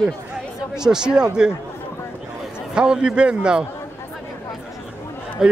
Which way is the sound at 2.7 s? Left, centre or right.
Centre.